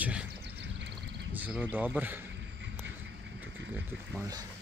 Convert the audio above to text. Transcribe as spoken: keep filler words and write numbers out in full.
Zelo dobro. Tukaj ga je tudi malo.